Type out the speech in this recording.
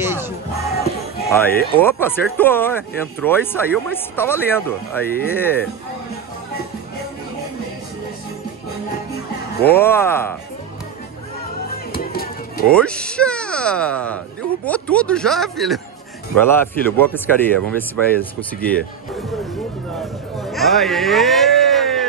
Aí, opa, acertou. Entrou e saiu, mas tá valendo. Aí. Boa! Poxa! Derrubou tudo já, filho. Vai lá, filho, boa pescaria. Vamos ver se vai conseguir. Aê!